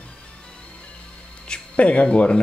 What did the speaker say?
Te pega agora, né?